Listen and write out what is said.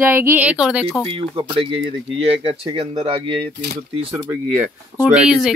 जाएगी। एक और देखो PPU कपड़े की है, ये देखिए, ये एक अच्छे के अंदर आ गई है, ये 330 रुपए की है। हुडीज।